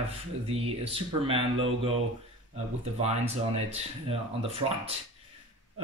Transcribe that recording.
The Superman logo with the vines on it on the front.